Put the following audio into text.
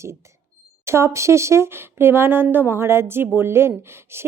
সবশেষে প্রেমানন্দ মহারাজজি বললেন, সে।